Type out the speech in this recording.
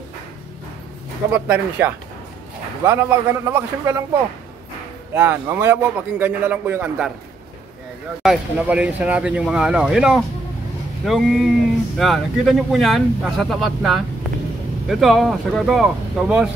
Tapat na rin siya. Diba? Napakasimple lang po. Yan, mamaya po, pakinggan nyo na lang po yung andar. Guys, pinapalinis na natin yung mga ano, you know, yung, yan, nakita nyo po niyan, nasa tapat na. Ito, sagot to, boss.